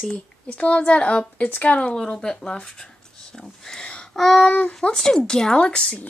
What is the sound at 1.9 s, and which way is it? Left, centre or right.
Speech, centre.